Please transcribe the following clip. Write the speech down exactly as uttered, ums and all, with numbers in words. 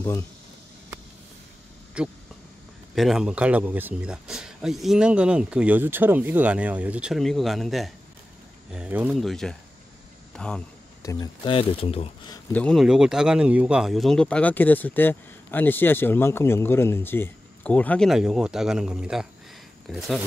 한번 쭉 배를 한번 갈라 보겠습니다. 아, 익는 거는 그 여주처럼 익어가네요. 여주처럼 익어가는데, 예, 요 놈도 이제 다음 되면 따야 될 정도. 근데 오늘 요걸 따가는 이유가 요 정도 빨갛게 됐을 때 안에 씨앗이 얼만큼 연걸었는지 그걸 확인하려고 따가는 겁니다. 그래서.